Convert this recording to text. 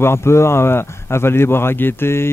Avoir peur, avaler des braguettés.